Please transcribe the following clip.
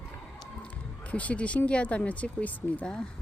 교실이 신기하다며 찍고 있습니다.